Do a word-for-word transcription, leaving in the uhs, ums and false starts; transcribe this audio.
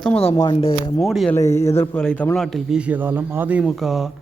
பத்தொன்பதாம் ஆண்டு மோடி அலை எதிர்ப்பு அலை தமிழ்நாட்டில் வீசியதாலும் அதிமுக.